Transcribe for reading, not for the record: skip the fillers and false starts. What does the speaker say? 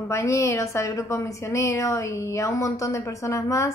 Compañeros, al grupo misionero y a un montón de personas más.